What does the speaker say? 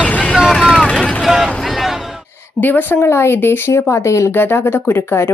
ദിവസങ്ങളായി ദേശീയപാതയിൽ ഗതാഗതക്കുരുക്ക്.